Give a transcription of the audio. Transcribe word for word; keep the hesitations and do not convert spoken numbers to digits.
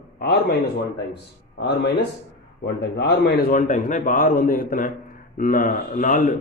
R minus one times, R minus one times, R minus one டைம்ஸ்னால் இப்போ R வந்து எத்தனை? நா- நாலு.